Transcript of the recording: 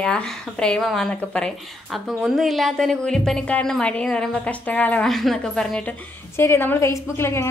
പ്രേമമാന്നൊക്കെ പറയും. അപ്പം ഒന്നുമില്ലാത്തതിന് കൂലിപ്പണിക്കാരന് മഴയെന്ന് പറയുമ്പോൾ കഷ്ടകാലമാണെന്നൊക്കെ പറഞ്ഞിട്ട് ശരി, നമ്മൾ ഫേസ്ബുക്കിലൊക്കെ.